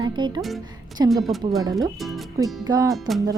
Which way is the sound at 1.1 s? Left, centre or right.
Centre.